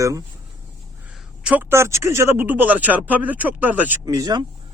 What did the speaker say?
Çok dar çıkınca da bu dubalar çarpabilir. Çok dar da çıkmayacağım.